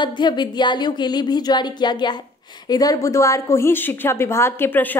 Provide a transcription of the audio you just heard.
मध्य विद्यालयों के लिए भी जारी किया गया है। इधर बुधवार को ही शिक्षा विभाग के प्रशासन।